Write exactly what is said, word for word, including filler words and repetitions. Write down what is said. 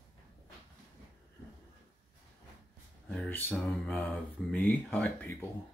There's some of me. Hi, people.